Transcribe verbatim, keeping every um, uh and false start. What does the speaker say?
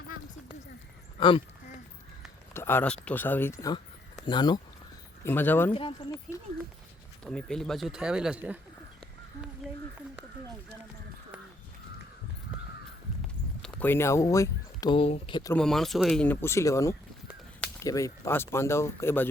આમ તો આ રસ્તો સારી રીતના નાનો, એમાં જવાનું. તો અમે પેલી બાજુથી આવેલા છે. તો કોઈને આવવું હોય તો ખેતરોમાં માણસો હોય એને પૂછી લેવાનું કે ભાઈ, પાસ પાંદાવ કઈ બાજુ.